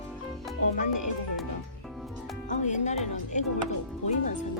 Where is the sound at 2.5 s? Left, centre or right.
Centre.